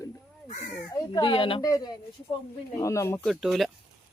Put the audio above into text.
എന്ത് ചെയ്യാനാ? നമുക്ക് കിട്ടൂല.